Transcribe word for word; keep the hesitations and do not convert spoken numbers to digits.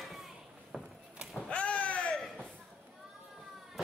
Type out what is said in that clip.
Hey!